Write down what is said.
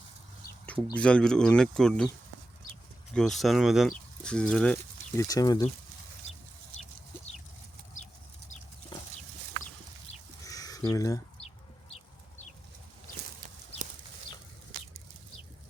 Çok güzel bir örnek gördüm. Göstermeden sizlere geçemedim. Şöyle.